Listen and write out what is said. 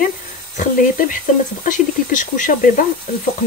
تخليه يطيب حتى ما تبقاش ديك الكشكوشه بيضاء الفوق.